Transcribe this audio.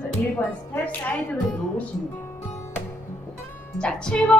1번 스텝 사이드로 놓으시면 돼요. 자, 7번.